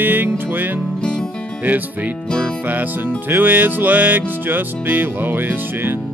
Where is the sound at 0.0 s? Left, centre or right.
Right.